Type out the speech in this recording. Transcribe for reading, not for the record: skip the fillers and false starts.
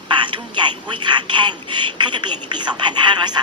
ป่าทุ่งใหญ่ห้วยขาแข้งขึ้นทะเบียนในปี